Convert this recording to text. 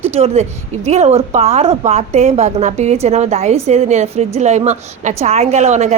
வருது. இவ்வியல ஒரு பார்வை பார்த்தேன் பார்க்கணும். அப்போ இவ சொன்னா, தயவு செய்து நீ ஃப்ரிட்ஜில் வைமா, நான் சாயங்காலம் உனக்கு.